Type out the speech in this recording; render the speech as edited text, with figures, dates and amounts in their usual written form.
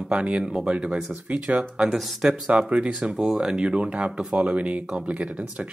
Companion mobile devices feature, and the steps are pretty simple and you don't have to follow any complicated instructions.